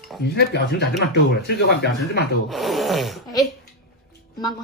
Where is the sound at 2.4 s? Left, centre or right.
Centre.